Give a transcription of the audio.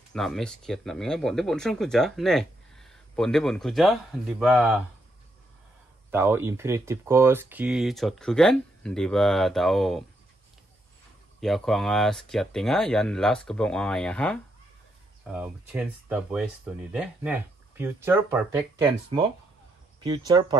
Name skiatna am·enga, bon·de bon·srangkuja, ne? Bon·de bon·kuja, indiba da·o imperative-ko skichotkugen, indiba da·o iako anga skiatenga, ian last-gipa ong·angaha. Change the voice donide, ne? Future perfect tense mo. Future